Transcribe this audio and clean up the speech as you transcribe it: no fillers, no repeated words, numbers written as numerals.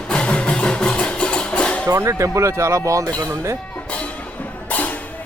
చూడండి, టెంపుల్ చాలా బాగుంది ఇక్కడ నుండి.